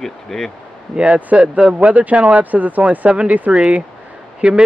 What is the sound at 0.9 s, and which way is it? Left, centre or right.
Speech, right.